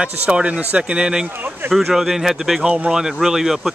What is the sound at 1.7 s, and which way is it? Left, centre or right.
Speech, centre.